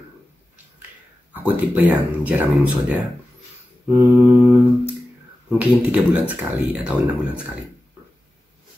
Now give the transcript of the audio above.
Aku tipe yang jarang minum soda. Mungkin 3 bulan sekali atau 6 bulan sekali.